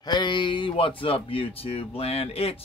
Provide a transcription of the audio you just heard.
Hey, what's up, YouTube land? It's